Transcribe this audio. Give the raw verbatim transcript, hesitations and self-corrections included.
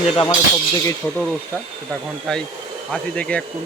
যেটা আমাদের সব থেকে ছোটো রোস্টার, সেটা ঘন্টায় আশি থেকে এক।